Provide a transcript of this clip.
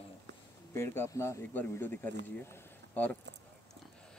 पेड़ का अपना एक बार वीडियो दिखा दीजिए। और।